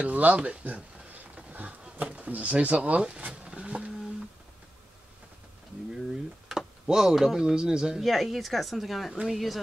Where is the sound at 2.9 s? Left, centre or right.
Right.